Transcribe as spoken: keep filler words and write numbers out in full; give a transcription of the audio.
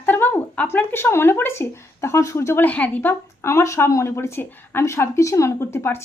ডাক্তারবাবু, আপনার কি সব মনে পড়েছে? তখন সূর্য বলে, হ্যাঁ দীপা, আমার সব মনে পড়েছে, আমি সব কিছুই মনে করতে পারছি।